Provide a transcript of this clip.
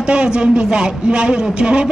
糖準備罪、いわゆる共